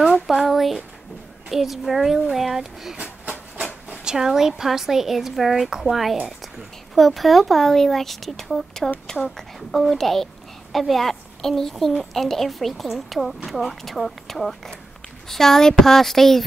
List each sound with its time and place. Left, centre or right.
0.0 s a sound: centre
1.5 s a woman's voice: centre
3.0 s train: right
3.9 s a woman's voice: centre
7.0 s a woman's voice: centre